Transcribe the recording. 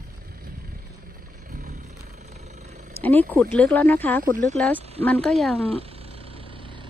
อันนี้ขุดลึกแล้วนะคะ ขุดลึกแล้วมันก็ยัง